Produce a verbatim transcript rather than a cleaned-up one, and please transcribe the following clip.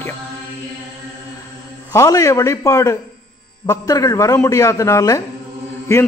ஆலய வழிபாடு பக்தர்கள் வர முடியாதனால.